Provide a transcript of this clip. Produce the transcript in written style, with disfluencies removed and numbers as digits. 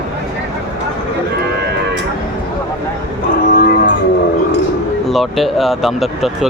লটে দাম দরটা।